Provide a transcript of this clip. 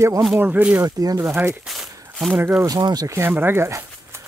Get one more video at the end of the hike. I'm going to go as long as I can, but I got